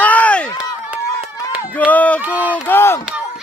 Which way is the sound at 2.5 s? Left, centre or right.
Left.